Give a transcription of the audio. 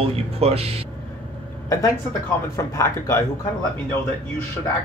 You push. And thanks to the comment from Packet Guy, who kind of let me know that you should